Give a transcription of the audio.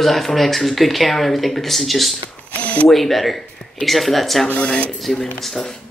iPhone X. It was good camera and everything, but this is just way better. Except for that sound when I zoom in and stuff.